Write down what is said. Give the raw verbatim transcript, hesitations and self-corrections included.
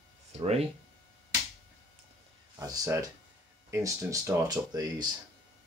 Three. As I said, instant start up these.